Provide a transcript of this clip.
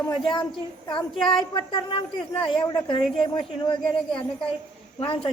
म्हणजे आमची आमची ऐपत तर नव्हतीच ना एवढं खरेदी मशीन वगैरे घेणं काही माणसं.